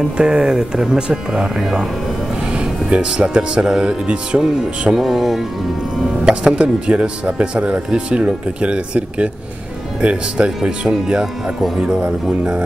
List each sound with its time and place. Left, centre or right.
0.2 s speech: centre
4.4 s speech: centre
6.2 s speech: centre